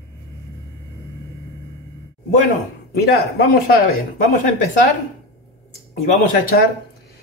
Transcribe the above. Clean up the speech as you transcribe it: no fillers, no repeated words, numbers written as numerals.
Bueno, mirad, vamos a ver, vamos a empezar y vamos a echar.